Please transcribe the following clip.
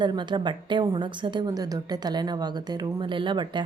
ಮಾತ್ರ ಬಟ್ಟೆ ಒಣಗ್ಸೋದೇ ಒಂದು ದೊಡ್ಡ ತಲೆನೋವಾಗುತ್ತೆ. ರೂಮಲ್ಲೆಲ್ಲ ಬಟ್ಟೆ.